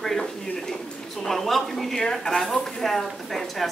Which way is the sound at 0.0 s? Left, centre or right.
Centre.